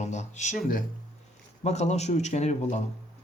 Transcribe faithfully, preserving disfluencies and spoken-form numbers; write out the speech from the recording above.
Şimdi bakalım şu üçgeni bir bulalım.